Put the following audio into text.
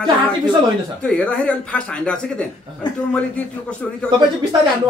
त्यो आर्टिफिसियल होइन सर। त्यो हेर्दाखेरि अलिक फास्ट हानिरहेको छ कि त्यहाँ। अनि त्यो मैले त्यो कस्तो भने तपाईँ चाहिँ बिस्तारै हान्नु।